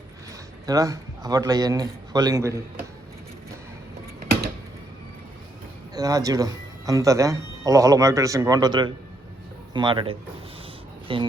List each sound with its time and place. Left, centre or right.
0.6 s speech: centre
5.9 s speech: centre